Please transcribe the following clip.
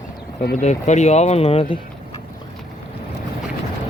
તો બધો કડીયો આવવાનો નથી.